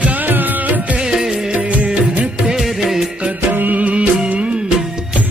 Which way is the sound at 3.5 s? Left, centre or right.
Right.